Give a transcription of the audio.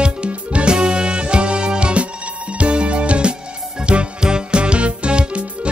(no speech)